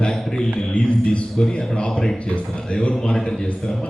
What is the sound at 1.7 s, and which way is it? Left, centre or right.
Speech, left.